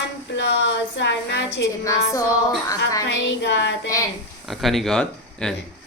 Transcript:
Plus આરના છેદમાં 100 આખાની ઘાત N. આખાની ઘાત એન.